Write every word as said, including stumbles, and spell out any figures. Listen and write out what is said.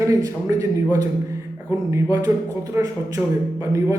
সামনে যে নির্বাচন, এখন নির্বাচন কতটা স্বচ্ছ হবে বা নির্বাচন।